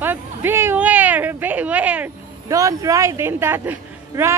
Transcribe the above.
Beware, beware. Don't ride in that ride.